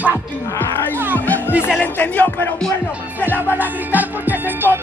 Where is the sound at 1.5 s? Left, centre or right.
Centre.